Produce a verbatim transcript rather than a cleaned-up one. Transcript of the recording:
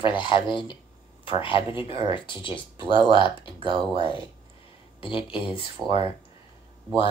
For the heaven, for heaven and earth to just blow up and go away than it is for one.